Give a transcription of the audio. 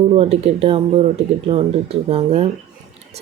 100 ரூபா டிக்கெட்டு, 50 ரூபா டிக்கெட்டில் வந்துட்டுருக்காங்க.